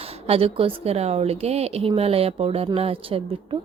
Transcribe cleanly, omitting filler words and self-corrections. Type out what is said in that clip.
ಅದಕ್ಕೋಸ್ಕರ ಅವಳಿಗೆ ಹಿಮಾಲಯ ಪೌಡರ್ನ ಹಚ್ಚೋದು ಬಿಟ್ಟು.